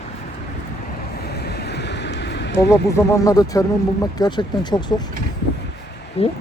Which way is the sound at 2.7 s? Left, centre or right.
Centre.